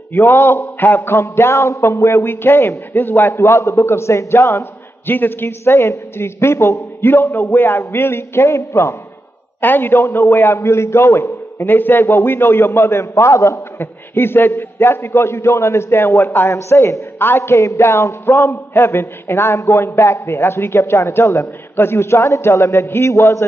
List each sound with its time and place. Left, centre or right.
0.1 s a man's voice: left
1.7 s a man's voice: left
5.7 s a man's voice: left
7.1 s a man's voice: left
9.6 s a man's voice: left
11.6 s a man's voice: left
13.7 s a man's voice: left